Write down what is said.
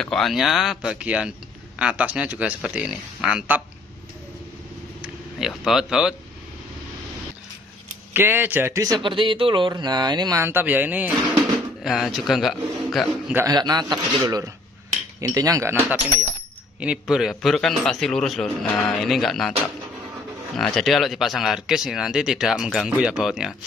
Cekokannya bagian atasnya juga seperti ini. Mantap. Ayo baut-baut. Oke, jadi seperti itu lur. Nah, ini mantap ya, ini nah, juga nggak natap gitu lur. Intinya nggak natap ini ya. Ini bor ya, bor kan pasti lurus lur. Nah, ini nggak natap. Nah, jadi kalau dipasang hardcase ini nanti tidak mengganggu ya bautnya.